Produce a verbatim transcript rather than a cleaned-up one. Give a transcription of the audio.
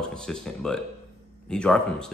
Consistent, but he's dropping them still.